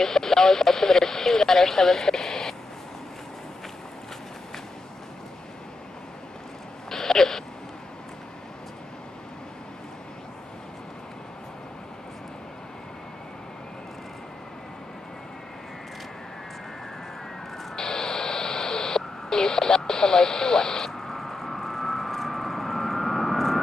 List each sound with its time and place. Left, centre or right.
0.0 s speech: centre
6.9 s a sound: centre
17.7 s radio: centre
21.0 s vehicle: centre